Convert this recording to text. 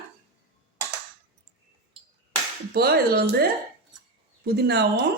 இப்போது இதில் வந்து புதினாவும்.